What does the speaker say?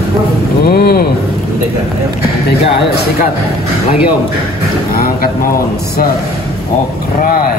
Mentega, ayo. Mentega, ayo sikat. Lagi Om. Angkat maun, set. Okrai.